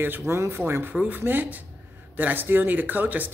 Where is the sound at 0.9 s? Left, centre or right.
Right.